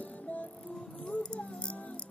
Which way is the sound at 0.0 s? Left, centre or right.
Left.